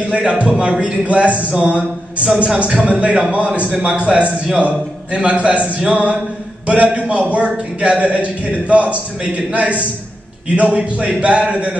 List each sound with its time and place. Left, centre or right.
0.1 s a man's voice: right